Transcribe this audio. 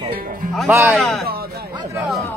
Vai.